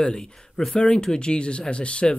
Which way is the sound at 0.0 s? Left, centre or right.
Centre.